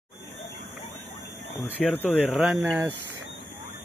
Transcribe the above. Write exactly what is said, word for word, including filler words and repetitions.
Concierto de ranas.